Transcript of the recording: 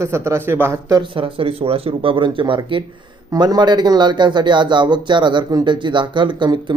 1772, सरासरी 1600 रुपयापर्यंतचे मार्केट. मनमाड या ठिकाणी लालकांसाठी आज आवक 4000 क्विंटलची दाखल, कमीत कमी.